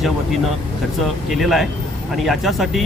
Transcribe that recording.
वतीनं खर्च केलेला आहे आणि याच्यासाठी.